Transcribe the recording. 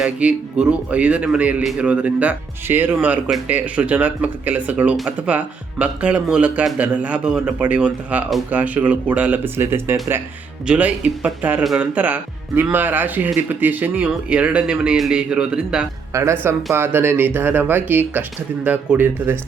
ಗುರು ಐದನೇ ಮನೆಯಲ್ಲಿ ಇರೋದ್ರಿಂದ ಷೇರು ಮಾರುಕಟ್ಟೆ, ಸೃಜನಾತ್ಮಕ ಕೆಲಸಗಳು ಅಥವಾ ಮಕ್ಕಳ ಮೂಲಕ ಧನಲಾಭವನ್ನು ಪಡೆಯುವಂತಹ ಅವಕಾಶಗಳು ಕೂಡ ಲಭಿಸಲಿದೆ ಸ್ನೇಹಿತರೆ. ಜುಲೈ 26ರ ನಂತರ ನಿಮ್ಮ ರಾಶಿ ಅಧಿಪತಿ ಶನಿಯು ಎರಡನೇ ಮನೆಯಲ್ಲಿ ಇರೋದ್ರಿಂದ ಹಣ ಸಂಪಾದನೆ ನಿಧಾನವಾಗಿ ಕಷ್ಟದಿಂದ ಕೂಡಿರ್ತದೆ.